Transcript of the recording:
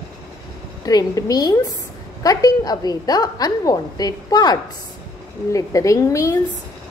Trimmed means cutting away the unwanted parts. Littering means